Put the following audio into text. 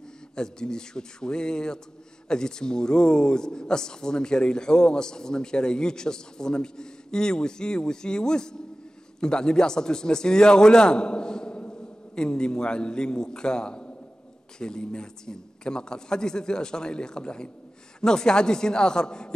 Ad ddun yid-s cwiṭ cwiṭ, ad yettmurud, ad s-ḥefḍen amek ara yelḥu, ad s-ḥefḍen amek ara yečč, ad s-ḥefḍen amek, yiwet, yiwet, yiwet. Mbeɛd Nnbi عليه الصلاة والسلام: يا غلام إني معلمك كلمات، كما قال في الحديث الذي أشرنا إليه قبل حين. Neɣ في حديث آخر: